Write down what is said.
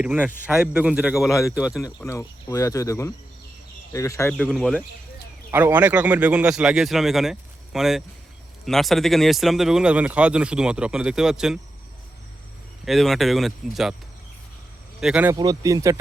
মানে সাহেব বেগুন যেটাকে বলা হয়, দেখতে পাচ্ছেন মানে হয়ে আছে, দেখুন এটাকে সাহেব বেগুন বলে। আরও অনেক রকমের বেগুন গাছ লাগিয়েছিলাম এখানে, মানে নার্সারি থেকে নিয়ে এসেছিলাম তো বেগুন গাছ, মানে খাওয়ার জন্য শুধুমাত্র। আপনারা দেখতে পাচ্ছেন এই দেখুন একটা বেগুনের জাত, এখানে পুরো 3-4টে।